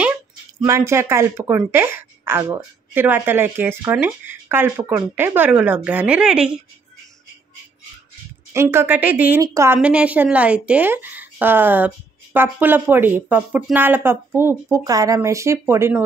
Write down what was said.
మంచిగా కలుపుకుంటే అగో తిరువాతలోకి వేసుకొని కలుపుకుంటే బొరుగులు ఉగ్గాని రెడీ. ఇంకొకటి దీని కాంబినేషన్లో అయితే పప్పుల పొడి, పుట్నాల పప్పు ఉప్పు కారం వేసి పొడి.